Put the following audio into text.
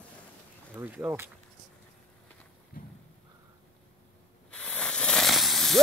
There we go.